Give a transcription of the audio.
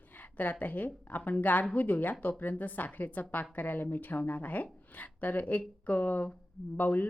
तर आता हे आपण गार होऊ देऊया, तोपर्यंत साखरेचा पाक करायला मी ठेवणार आहे. तर एक बाऊल.